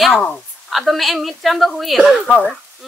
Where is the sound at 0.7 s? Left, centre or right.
Centre.